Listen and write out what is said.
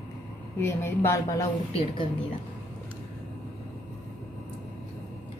இதே மாதிரி பால் பாலாக உருட்டி எடுக்க வேண்டியதுதான்.